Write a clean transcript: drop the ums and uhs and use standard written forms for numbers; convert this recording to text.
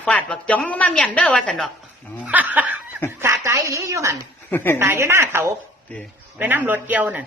ฟาดบักจ๋องมาเมียนเด้อว่าซั่นดอก อ๋อ ขาตายอีหลีอยู่หั่น ตายอยู่หน้าเขา ติ ไปนำรถเกี่ยวนั่น